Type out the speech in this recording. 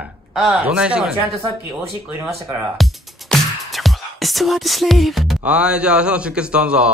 ああ、どないしてくれん。しかもちゃんとさっきおしっこ入れましたから。 It's too hard to sleep. はい、じゃあ朝の出血どうぞ。